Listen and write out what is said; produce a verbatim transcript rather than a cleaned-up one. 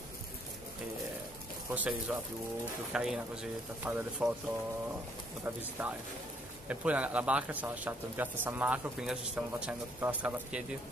E forse è l'isola più, più carina così per fare delle foto da visitare. E poi la, la barca ci ha lasciato in piazza San Marco, quindi adesso stiamo facendo tutta la strada a piedi.